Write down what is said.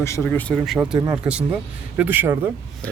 Arkadaşlara göstereyim, şalterin arkasında ve dışarıda.